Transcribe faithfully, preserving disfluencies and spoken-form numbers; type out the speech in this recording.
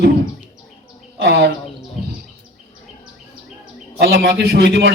আর আল্লাহ মাকে শহীদ।